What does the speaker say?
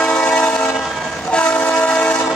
(no speech)